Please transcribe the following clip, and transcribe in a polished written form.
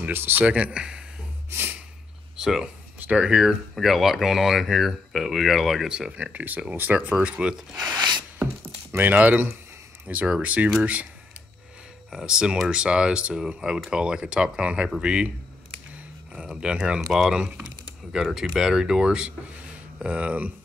In just a second. So start here. We got a lot going on in here, but we got a lot of good stuff in here too. So we'll start first with main item. These are our receivers. Similar size to I would call like a Topcon Hyper V. Down here on the bottom, we've got our two battery doors.